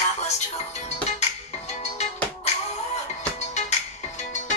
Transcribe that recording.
That was true.